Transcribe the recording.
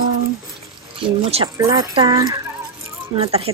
Mucha plata, una tarjeta.